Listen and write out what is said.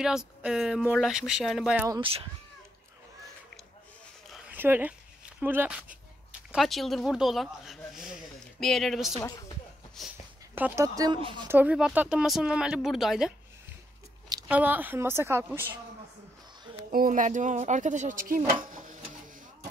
Biraz morlaşmış yani, bayağı olmuş. Şöyle. Burada kaç yıldır burada olan bir el arabası var. Torpil patlattığım masa normalde buradaydı. Ama masa kalkmış. O merdiven var. Arkadaşlar çıkayım mı?